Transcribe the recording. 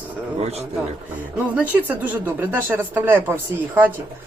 Бачите, як воно. Ну, вночі це дуже добре. Даша розставляє по всій хаті.